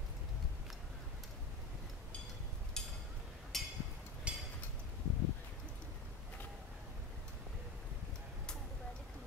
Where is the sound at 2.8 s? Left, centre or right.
Centre.